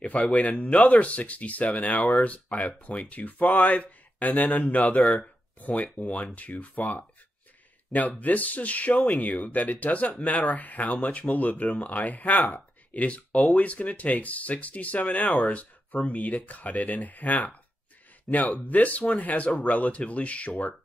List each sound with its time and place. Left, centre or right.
0.0 s speech: left